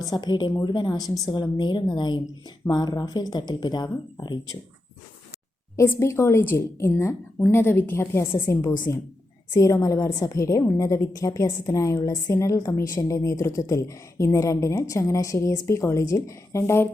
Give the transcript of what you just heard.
സഭയുടെ മുഴുവൻ ആശംസകളും നേരുന്നതായും മാർ റാഫേൽ തട്ടിൽ പിതാവ് അറിയിച്ചു. SB കോളേജിൽ ഇന്ന് ഉന്നത വിദ്യാഭ്യാസ സിമ്പോസിയം. സീറോ മലബാർ സഭയുടെ ഉന്നത വിദ്യാഭ്യാസത്തിനായുള്ള സിനഡൽ കമ്മീഷന്റെ നേതൃത്വത്തിൽ ഇന്ന് 2-ന് ചങ്ങനാശ്ശേരി SB കോളേജിൽ 2000.